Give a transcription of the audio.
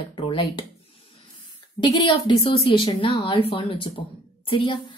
Electrolyte. Degree of டிசோசியேஷன்னா ஆல்பான்னு வச்சுப்போம், சரியா?